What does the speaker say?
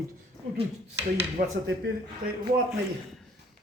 Ну, тут стоїть 25 ватний.